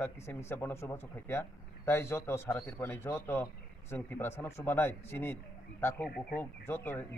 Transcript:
Kisa misa bono chubachu khaikha. Tai joto sara Tripura ni joto chwng Tiprasano chubanai chini takhuk bukhuk joto.